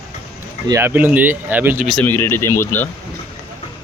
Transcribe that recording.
ఇది యాపిల్ ఉంది. యాపిల్ చూపిస్తే మీకు రేట్ అయితే ఏం పోతుందో.